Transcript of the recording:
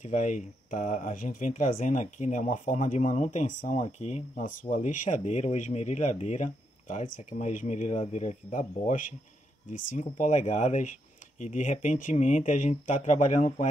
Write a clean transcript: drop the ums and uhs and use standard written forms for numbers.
A gente vem trazendo aqui, né, uma forma de manutenção aqui na sua lixadeira ou esmerilhadeira, tá? Isso aqui é uma esmerilhadeira aqui da Bosch de 5 polegadas e de repentemente a gente está trabalhando com